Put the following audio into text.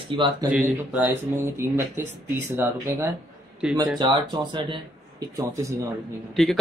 की बात करें तो प्राइस में ये 3 32 30,000 रुपये का है। ठीक है। 4 64 है, ये 34,000 रुपये का। ठीक है।